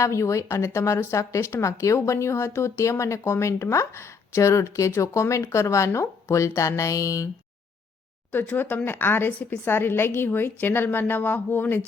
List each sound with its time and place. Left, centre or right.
0.0 s a woman's voice: left
8.3 s a woman's voice: left